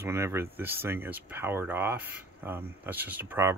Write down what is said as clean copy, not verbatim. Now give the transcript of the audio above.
Whenever this thing is powered off, that's just a